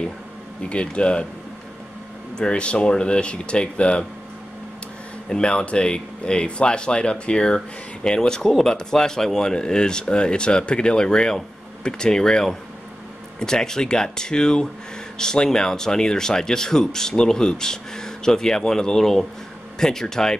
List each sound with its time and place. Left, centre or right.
0.7 s speech: left
2.3 s speech: centre
5.3 s speech: centre